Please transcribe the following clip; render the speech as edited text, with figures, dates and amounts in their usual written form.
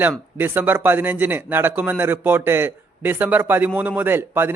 December 15-ന് നടക്കുമെന്ന് report. December 13 മുതൽ